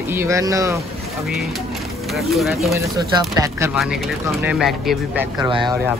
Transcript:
Even अभी rush हो रहा है तो मैंने सोचा पैक करवाने के लिए, तो हमने मैकडी भी पैक करवाया। और यहाँ।